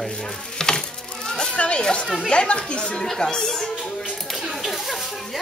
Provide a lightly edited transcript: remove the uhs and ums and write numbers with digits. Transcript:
Wat gaan we eerst doen? Jij mag kiezen, Lucas.